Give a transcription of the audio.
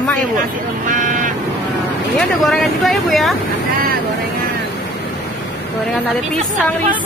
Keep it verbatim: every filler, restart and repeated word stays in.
Lemak ya, Bu? Nasi lemak. Nah, ini ada gorengan juga ya, Bu ya? Ada gorengan. Gorengan ada pisang,